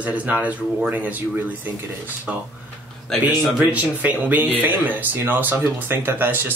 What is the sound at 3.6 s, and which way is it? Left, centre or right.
Speech, centre.